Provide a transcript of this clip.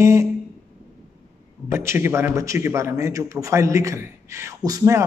बच्चे के बारे में, बच्ची के बारे में जो प्रोफाइल लिख रहे हैं उसमें।